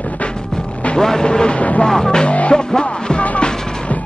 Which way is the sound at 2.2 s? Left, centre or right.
Left.